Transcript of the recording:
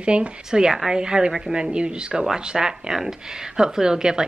So yeah, I highly recommend you just go watch that, and hopefully it'll give like